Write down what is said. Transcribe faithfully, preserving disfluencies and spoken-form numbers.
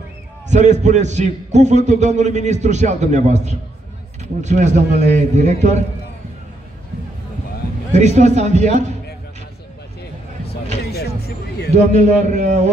Să ne spuneți și cuvântul domnului ministru și al dumneavoastră. Mulțumesc, domnule director. Hristos a înviat! Domnilor.